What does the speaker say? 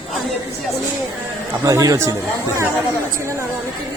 উনি আপনার হিরো ছিলেন। হ্যাঁ, আমার হিরো ছিলেন, আরও অনেকেরই।